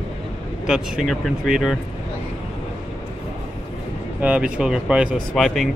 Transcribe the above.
Touch fingerprint reader, which will require a swiping.